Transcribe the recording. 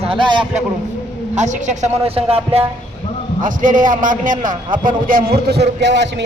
झालं आहे आपल्याकडून. हा शिक्षक समन्वय संघ आपल्या असलेल्या या मागण्यांना आपण उद्या मूर्त स्वरूप द्यावं अशी मी.